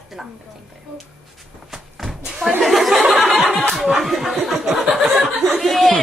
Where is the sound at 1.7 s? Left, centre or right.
Centre.